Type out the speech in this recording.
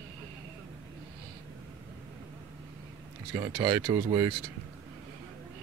He's going to tie it to his waist.